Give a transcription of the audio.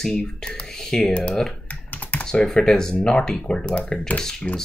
Received here. So if it is not equal to, I could just use